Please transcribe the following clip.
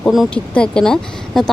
কোনো ঠিক থাকে না।